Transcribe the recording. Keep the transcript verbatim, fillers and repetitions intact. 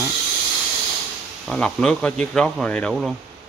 Có lọc nước, có chiếc rót rồi đầy đủ luôn.